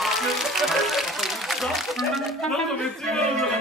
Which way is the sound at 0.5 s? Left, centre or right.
Centre.